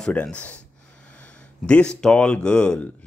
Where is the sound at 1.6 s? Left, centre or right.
Centre.